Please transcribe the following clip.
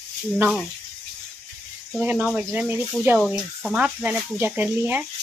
9, सुबह के 9 बज रहे हैं। मेरी पूजा हो गई समाप्त, मैंने पूजा कर ली है।